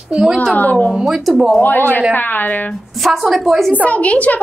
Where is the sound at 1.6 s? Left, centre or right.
Left.